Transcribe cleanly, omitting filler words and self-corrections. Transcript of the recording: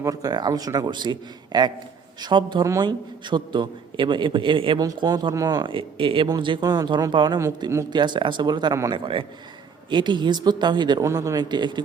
সম্পর্কে আলোচনা করছি। এক, সব ধর্মই সত্য এবং কোনো ধর্ম এবং যে কোনো ধর্ম পালনে মুক্তি আছে বলে তারা মনে করে। এটি হিজবুত তাওহীদের অন্যতম একটি।